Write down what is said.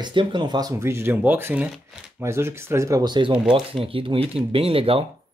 Faz tempo que eu não faço um vídeo de unboxing, né? Mas hoje eu quis trazer para vocês um unboxing aqui de um item bem legal.